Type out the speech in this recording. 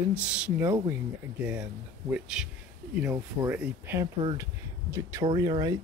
Been snowing again, which, you know, for a pampered Victoriarite